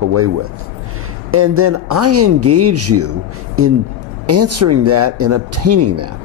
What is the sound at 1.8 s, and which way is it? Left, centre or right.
Speech, right.